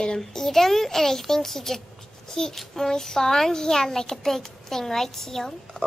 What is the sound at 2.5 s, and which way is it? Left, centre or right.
A child's voice, centre.